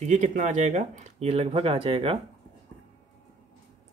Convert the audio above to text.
ये कितना आ जाएगा, ये लगभग आ जाएगा।